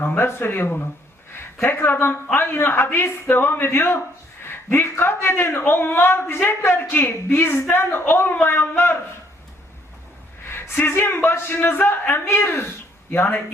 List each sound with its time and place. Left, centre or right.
0.0 s a man's voice: left
10.4 s a man's voice: left